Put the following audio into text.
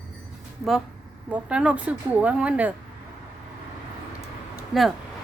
บอกตานบซื้อกูว่ามันเด้อ เด้อ